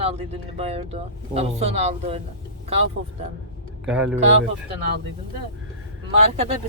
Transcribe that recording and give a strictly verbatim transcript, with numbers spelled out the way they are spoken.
Aldıydın Bayer'de. Ama Oo. son aldığını. Kaufhof'tan. Galiba evet. Kaufhof'tan aldıydın da. Markada.